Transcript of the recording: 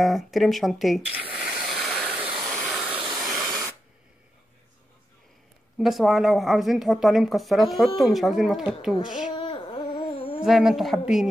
كريم شانتيه. بس لو عاوزين تحطوا عليه مكسرات حطوا، ومش عاوزين ما تحطوش، زي ما انتوا حابين.